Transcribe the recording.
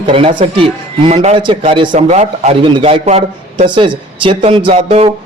करण्यासाठी मंडळाचे कार्यसम्राट अरविंद गायकवाड तसेच चेतन जाधव.